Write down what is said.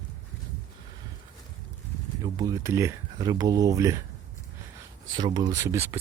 Любителі риболовлі зробили собі.